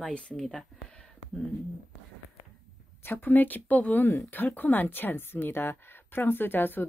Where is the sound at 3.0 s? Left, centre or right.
Left.